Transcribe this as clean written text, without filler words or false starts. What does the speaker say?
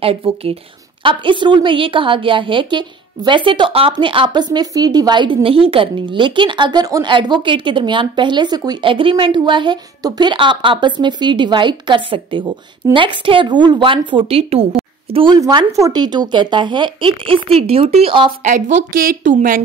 advocate. अब इस rule में ये कहा गया है कि वैसे तो आपने आपस में फी डिवाइड नहीं करनी, लेकिन अगर उन एडवोकेट के दरमियान पहले से कोई एग्रीमेंट हुआ है तो फिर आप आपस में फी डिवाइड कर सकते हो। नेक्स्ट है रूल 142। रूल 142 कहता है it is the duty of advocate to